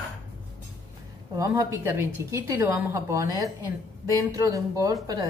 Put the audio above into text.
Lo vamos a picar bien chiquito y lo vamos a poner dentro de un bol para